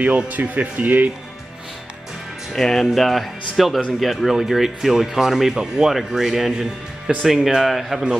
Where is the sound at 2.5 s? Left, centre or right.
Centre.